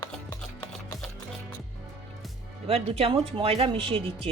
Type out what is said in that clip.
এবার 2 চামচ ময়দা মিশিয়ে দিচ্ছি।